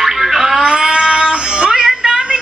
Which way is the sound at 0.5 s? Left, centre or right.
Right.